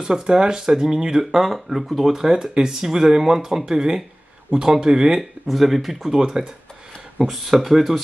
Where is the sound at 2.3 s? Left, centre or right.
Centre.